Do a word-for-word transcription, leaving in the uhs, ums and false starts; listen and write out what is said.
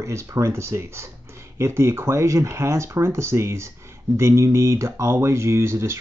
Is parentheses. If the equation has parentheses, then you need to always use a distributive.